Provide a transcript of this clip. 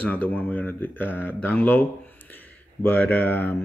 Not the one we're gonna download, but